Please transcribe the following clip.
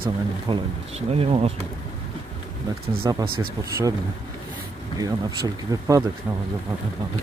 Na nim polegać. No nie można. Jednak ten zapas jest potrzebny. I ja na wszelki wypadek naładowałem, ale